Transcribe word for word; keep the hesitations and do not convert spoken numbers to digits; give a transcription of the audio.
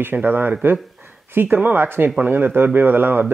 தான் இருக்குது. சீக்கிரமாக வேக்சினேட் பண்ணுங்கள். இந்த தேர்ட் வேவ் அதெல்லாம் வருது.